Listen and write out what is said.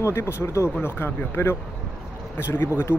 Tiempo, sobre todo con los cambios, pero es un equipo que estuvo